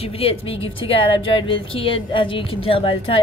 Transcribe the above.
Video, it's me, Goof Tigger, and I'm joined with Kian, as you can tell by the title.